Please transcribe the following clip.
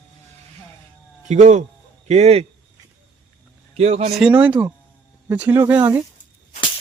কি গো, কে কে ওখানে? সে নয় তো, ছিল কে আগে?